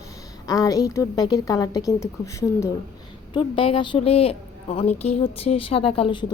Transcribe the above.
আর এই টোট ব্যাগের কালারটা কিন্তু খুব সুন্দর। টোট ব্যাগ আসলে অনেকেই হচ্ছে সাদা কালো শুধু।